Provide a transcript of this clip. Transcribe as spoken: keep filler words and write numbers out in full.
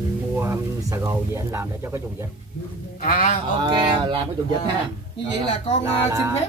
Mua xà gồ gì anh làm để cho cái chuồng vịt. À ok. À, làm cái chuồng vịt ha. Như vậy là con là, là... xin phép.